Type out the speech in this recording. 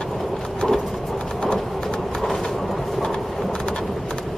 (no speech)